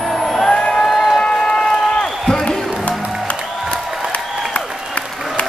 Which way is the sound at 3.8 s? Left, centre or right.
Centre.